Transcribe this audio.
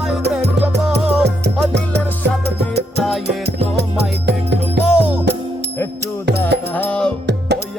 দেখবো, ও দিলের স্বাদ মিটায়ে তোমায় দেখবো, একটু দাঁড়াও। ওই।